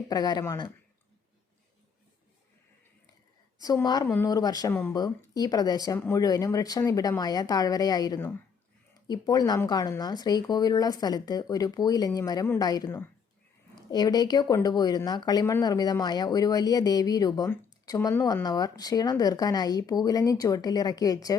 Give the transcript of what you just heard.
ഇപ്രകാരമാണ്. സുമാർ 300 വർഷം മുമ്പ് ഈ പ്രദേശം മുഴുവനും വൃക്ഷനിബിഡമായ താഴ്വരയായിരുന്നു. ഇപ്പോൾ നാം കാണുന്ന ശ്രീകോവിലുള്ള സ്ഥലത്ത് ഒരു പൂയിലഞ്ഞി മരം ഉണ്ടായിരുന്നു. എവിടേക്കോ കൊണ്ടുപോയിരുന്ന കളിമൺ നിർമ്മിതമായ ഒരു വലിയ ദേവീരൂപം ചുമന്നു വന്നവർ ക്ഷീണം തീർക്കാനായി പൂവിലഞ്ഞിച്ചുവട്ടിൽ ഇറക്കിവെച്ച്.